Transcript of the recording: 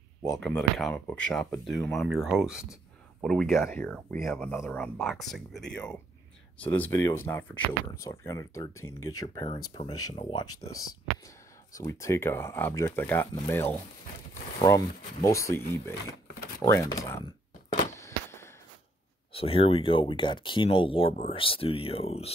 Welcome to the Comic Book Shop of Doom. I'm your host. What do we got here? We have another unboxing video. So this video is not for children, so if you're under 13, get your parents' permission to watch this. So we take an object I got in the mail from mostly eBay or Amazon. So here we go. We got Kino Lorber Studios.